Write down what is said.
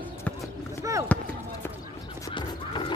Let's go.